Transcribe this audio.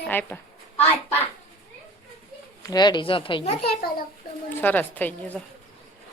આપ્યા. રેડી જો થઈ ગયું, સરસ થઈ ગયું જો.